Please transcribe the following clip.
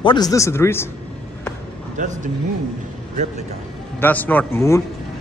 What is this, Idris? That's the moon replica. That's not moon.